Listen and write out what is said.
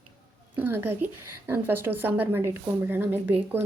ಹಾಗಾಗಿ ನಾನು ಫಸ್ಟು ಸಾಂಬಾರು ಮಾಡಿ ಇಟ್ಕೊಂಡ್ಬಿಡೋಣ, ಆಮೇಲೆ ಬೇಕು.